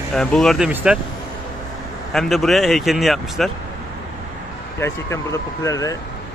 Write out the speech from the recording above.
Bulvarı demişler. Hem de buraya heykelini yapmışlar. Gerçekten burada popüler ve